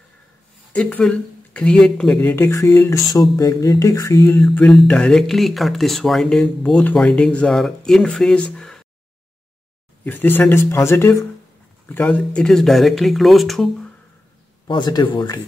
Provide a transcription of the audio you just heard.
It will create magnetic field, so magnetic field will directly cut this winding. Both windings are in phase. If this end is positive, because it is directly close to positive voltage.